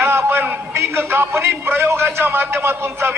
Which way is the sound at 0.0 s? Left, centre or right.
Right.